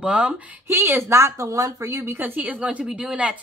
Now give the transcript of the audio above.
Bum, he is not the one for you, because he is going to be doing that.